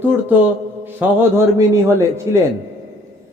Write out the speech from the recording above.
চতুর্থ সহধর্মিণী ছিলেন।